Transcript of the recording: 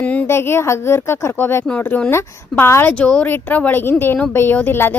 ಚಂದಾಗಿ ಹಗುರ್ಕ ಕರ್ಕೋಬೇಕು ನೋಡ್ರಿ ಇವನ್ನ. ಭಾಳ ಜೋರು ಇಟ್ರೆ ಒಳಗಿಂದ ಏನು ಬೇಯೋದಿಲ್ಲ. ಅದು.